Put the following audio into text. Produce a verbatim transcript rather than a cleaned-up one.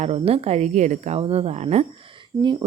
ഒന്ന് കഴുകിയെടുക്കാവുന്നതാണ്. ഇനി.